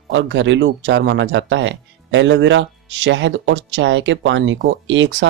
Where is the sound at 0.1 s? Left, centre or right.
Right.